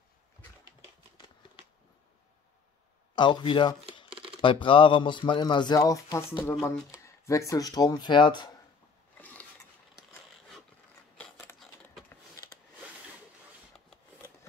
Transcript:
Auch wieder bei Brawa muss man immer sehr aufpassen, wenn man Wechselstrom fährt.